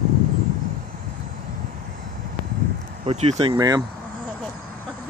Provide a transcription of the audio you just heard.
What do you think, ma'am?